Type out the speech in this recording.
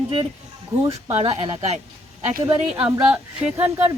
কেন্দ্রের ঘোষপাড়া এলাকায়। একেবারেই আমরা সেখানকার।